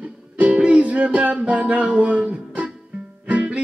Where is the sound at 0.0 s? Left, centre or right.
Right.